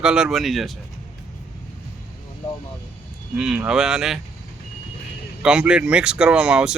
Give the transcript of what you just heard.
Colour બની જશે. હવે આને કમ્પ્લીટ મિક્સ કરવામાં આવશે.